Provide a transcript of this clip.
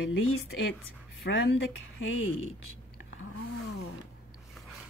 Released it from the cage. Oh.